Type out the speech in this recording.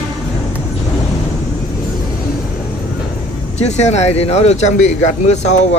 Chiếc xe này thì nó được trang bị gạt mưa sau.